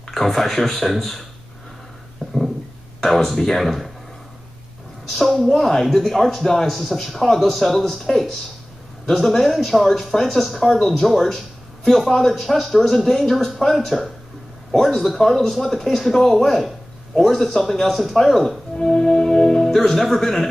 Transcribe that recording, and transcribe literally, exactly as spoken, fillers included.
Confess your sins. That was the end of it. So why did the Archdiocese of Chicago settle this case? Does the man in charge, Francis Cardinal George, feel Father Chester is a dangerous predator? Or does the cardinal just want the case to go away? Or is it something else entirely? There has never been an